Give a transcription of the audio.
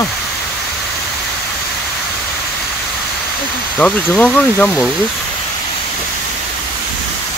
나도 정확하게 잘 모르겠어.